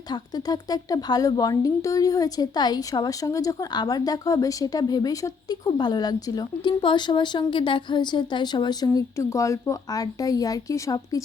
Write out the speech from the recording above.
থাকতে থাকতে একটা ভালো বন্ডিং তৈরি হয়েছে, তাই সবার সঙ্গে যখন আবার দেখা হবে সেটা ভেবেই সত্যি খুব ভালো লাগছিল। একদিন পর সবার সঙ্গে দেখা হয়েছে, তাই সবার সঙ্গে একটু গল্প, আড্ডা, ইয়ার্কি সব কিছু।